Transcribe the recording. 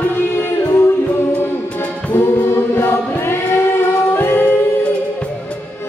Milujú, chuj dobrého, ej.